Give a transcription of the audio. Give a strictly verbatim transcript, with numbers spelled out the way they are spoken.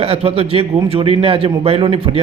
અથવા તો જે ગુમ ચોરીને આજે મોબાઈલોની ફરિયાદ.